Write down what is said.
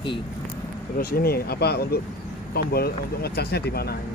Terus ini apa untuk tombol untuk ngecasnya di mana ini?